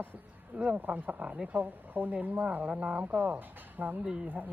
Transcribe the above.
เรื่องความสะอาดนี่เขาเน้นมากแล้วน้ำก็น้ำดีฮะ